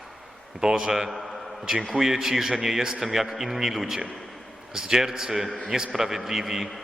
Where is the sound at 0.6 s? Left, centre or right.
Centre.